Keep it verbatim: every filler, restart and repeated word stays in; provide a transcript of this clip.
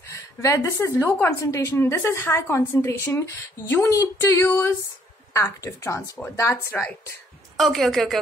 Where this is low concentration, this is high concentration, you need to use active transport. That's right. Okay, okay, okay.